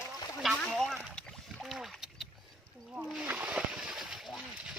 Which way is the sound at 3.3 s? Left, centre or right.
Right.